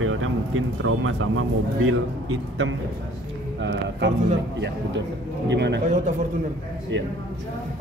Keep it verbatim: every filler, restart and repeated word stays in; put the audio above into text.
Interiornya mungkin trauma sama mobil hitam uh, kamu. Fortuner. Iya, betul. Gimana? Toyota Fortuner. Iya.